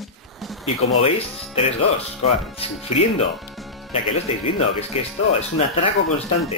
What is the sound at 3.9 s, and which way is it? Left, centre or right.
Speech, centre.